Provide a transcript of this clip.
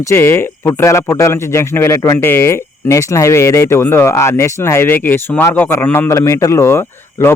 నుంచి పుట్రేల నుంచి జంక్షన్ వెళ్ళేటువంటి నేషనల్ హైవే ఏదైతే ఉందో ఆ నేషనల్ హైవేకి సుమారుగా ఒక 200 మీటర్లు.